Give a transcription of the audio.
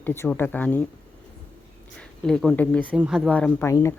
చోట కానీ, లేకుంటే మీ సింహద్వారం పైన.